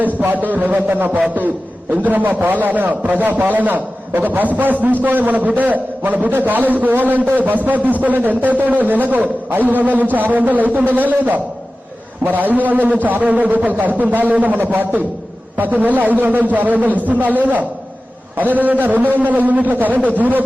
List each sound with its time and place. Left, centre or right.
0.0 s a man's voice: right